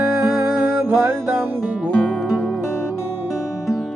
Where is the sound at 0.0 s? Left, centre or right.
Right.